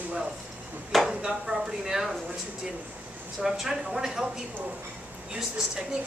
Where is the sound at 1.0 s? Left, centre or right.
Centre.